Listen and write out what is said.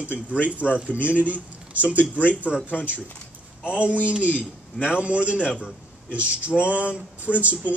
Something great for our community, something great for our country. All we need, now more than ever, is strong, principled.